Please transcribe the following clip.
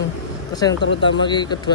Terus yang terutama ki kedua.